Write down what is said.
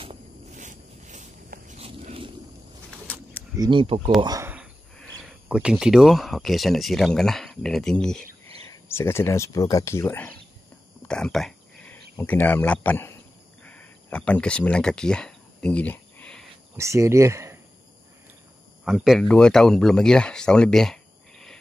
Ini pokok kucing tidur. Okey, saya nak siramkan lah. Dia dah tinggi. Saya rasa dalam 10 kaki kot. Tak sampai. Mungkin dalam 8. 8 ke 9 kaki ya tinggi dia. Usia dia hampir 2 tahun, belum lagi lah. Setahun lebih.